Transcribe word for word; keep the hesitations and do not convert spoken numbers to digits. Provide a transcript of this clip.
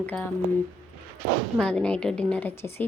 ఇంకా మాది night dinner వచ్చేసి.